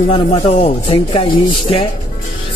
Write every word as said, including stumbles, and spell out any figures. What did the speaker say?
の窓を全開にして。